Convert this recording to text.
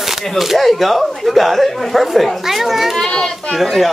There you go. You got it. Perfect. I don't have You know, yeah.